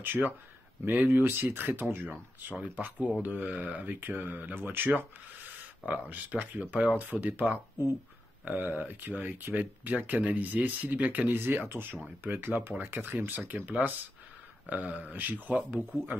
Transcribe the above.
Voiture, mais lui aussi est très tendu, hein, sur les parcours avec la voiture. Voilà, j'espère qu'il ne va pas y avoir de faux départ ou qu'il va être bien canalisé. S'il est bien canalisé, attention, il peut être là pour la 4e, 5e place. J'y crois beaucoup.